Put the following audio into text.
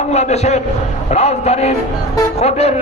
বাংলাদেশের রাজধানীর কোর্টের।